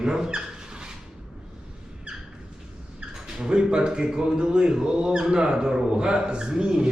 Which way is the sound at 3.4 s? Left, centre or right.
Right.